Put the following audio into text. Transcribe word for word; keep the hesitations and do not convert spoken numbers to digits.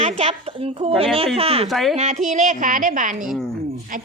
จับคู่ให้แน่ค่ะ หน้าที่เลขาได้บานนี้ อืม